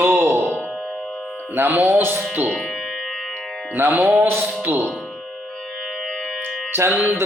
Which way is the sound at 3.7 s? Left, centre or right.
Right.